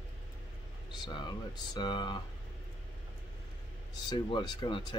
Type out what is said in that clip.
So let's see what it's going to